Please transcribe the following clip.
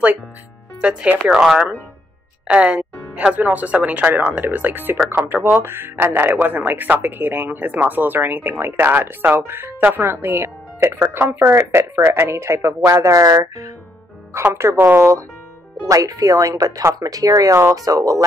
Like fits half your arm. And my husband also said when he tried it on that it was like super comfortable and that it wasn't like suffocating his muscles or anything like that. So definitely fit for comfort, fit for any type of weather, comfortable, light feeling, but tough material, so it will